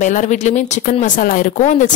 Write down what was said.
எல்லார் வீட்லேயுமே சிக்கன் மசாலா இருக்கும். அந்த